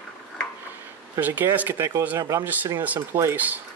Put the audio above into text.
There's a gasket that goes in there, but I'm just sitting this in place.